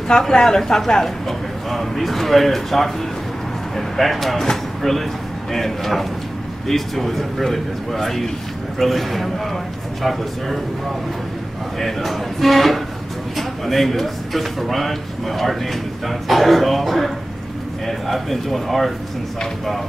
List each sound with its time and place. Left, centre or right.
0.3 s speech: centre
11.8 s speech: centre